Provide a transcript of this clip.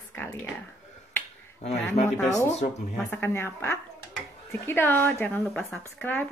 Sekali ya. Dan mau tahu masakannya apa? Cekidot, jangan lupa subscribe.